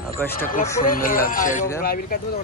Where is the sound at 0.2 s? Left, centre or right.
Centre.